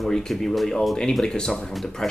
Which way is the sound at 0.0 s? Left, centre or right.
Centre.